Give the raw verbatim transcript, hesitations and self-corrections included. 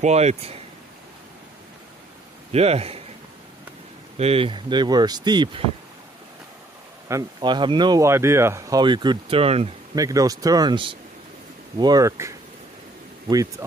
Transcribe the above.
Quite, yeah, they, they were steep, and I have no idea how you could turn, make those turns work with.